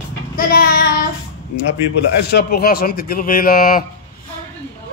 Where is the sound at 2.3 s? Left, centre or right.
Left.